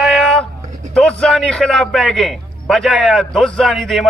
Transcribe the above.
دزانی خلاف بیگیں، بجائے دزانی دیما۔